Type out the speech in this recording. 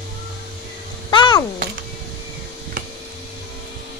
Pen.